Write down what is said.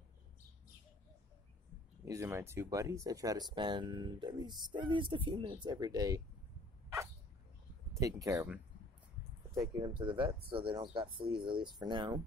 These are my two buddies. I try to spend at least a few minutes every day taking care of them. Taking them to the vet so they don't got fleas, at least for now.